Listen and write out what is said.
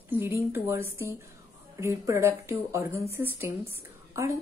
Leading towards the reproductive organ systems are.